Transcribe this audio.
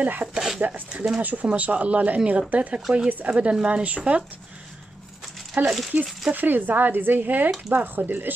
لحتى ابدا استخدمها. شوفوا ما شاء الله لاني غطيتها كويس ابدا ما نشفت. هلا بكيس تفريز عادي زي هيك باخذ.